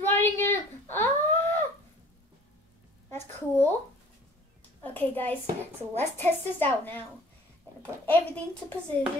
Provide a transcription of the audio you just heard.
Riding him. Ah! That's cool. Okay, guys, so let's test this out now. I'm gonna put everything to position.